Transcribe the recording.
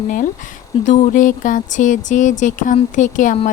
দূরে কাছে যে যেখান থেকে আমার।